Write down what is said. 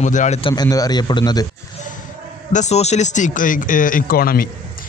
മുതലാളിത്തം എന്ന് അറിയപ്പെടുന്നത്. The socialist economy.